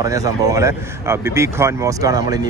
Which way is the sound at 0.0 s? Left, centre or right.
Centre.